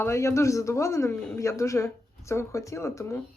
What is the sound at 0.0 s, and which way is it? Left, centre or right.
Speech, centre.